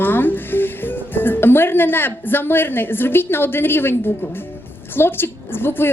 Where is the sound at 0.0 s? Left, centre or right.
Left.